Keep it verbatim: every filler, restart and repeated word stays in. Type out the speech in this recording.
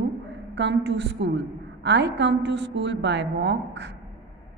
Come to school? I come to school by walk.